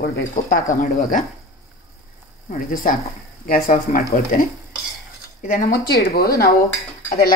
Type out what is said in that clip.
ಕೊಡಬೇಕು ಪಾಕ ಮಾಡುವಾಗ. ನೋಡಿ, ಇದು ಸಾಕು. Gas off ಮಾಡ್ಕೊಳ್ತೇನೆ. ಇದನ್ನು ಮುಚ್ಚಿ ಇಡ್ಬೋದು ನಾವು. ಅದೆಲ್ಲ.